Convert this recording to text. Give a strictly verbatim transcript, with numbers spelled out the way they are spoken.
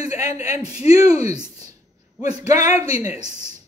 And, and fused with godliness.